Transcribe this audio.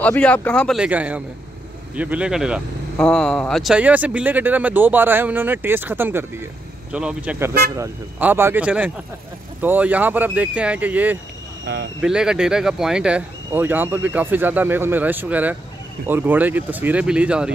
अभी आप कहाँ पर लेके आए हैं हमें? ये बिल्ले का डेरा। हाँ अच्छा, ये वैसे बिल्ले का डेरा मैं 2 बार आया हूँ, इन्होंने टेस्ट ख़त्म कर दी है। चलो अभी चेक करते हैं फिर आज फिर। आप आगे चलें। तो यहाँ पर अब देखते हैं कि ये बिल्ले का डेरा का पॉइंट है और यहाँ पर भी काफ़ी ज़्यादा मेरे ख्याल में रश वगैरह है और घोड़े की तस्वीरें भी ली जा रही।